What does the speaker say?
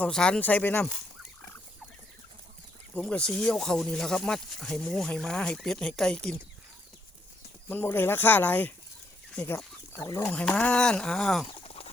ข้าวสารใส่ไปน้ำ ผมก็สีเอาเขานี่แหละครับ มัดให้หมูให้หมาให้เป็ดให้ไก่กิน มันบ่ได้ราคาหลาย นี่ครับเอาลงให้มันอ้าว